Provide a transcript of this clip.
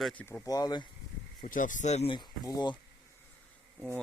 Треті пропали, хоча все в них було. От.